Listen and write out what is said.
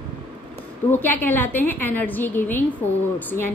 तो वो क्या कहलाते हैं? Energy giving foods. यानी।